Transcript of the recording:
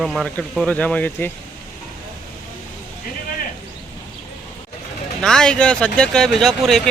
Market ಪೂರ jam ಆಗೈತಿ. ನಾ ಈಗ ಸದ್ಯಕ್ಕೆ ಬಿಜಾಪುರ AP.